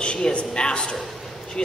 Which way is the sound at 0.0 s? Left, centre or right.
Left.